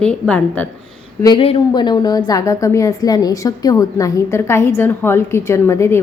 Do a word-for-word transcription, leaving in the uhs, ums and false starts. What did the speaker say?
बांधतात. वेगळे रूम बनवणं जागा कमी असल्याने शक्य होत नाही, तर काही जण हॉल किचनमध्ये.